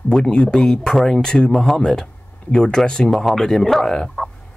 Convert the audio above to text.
Wouldn't you be praying to Muhammad? You're addressing Muhammad in prayer.